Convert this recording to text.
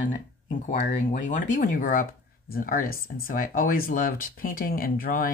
Inquiring, what do you want to be when you grow up? As an artist. And so I always loved painting and drawing.